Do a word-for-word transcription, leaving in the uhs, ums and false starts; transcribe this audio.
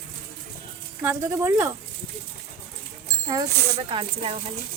মা তো তোকে বললো? হ্যাঁ, কিভাবে কাঁদছে দেখো খালি।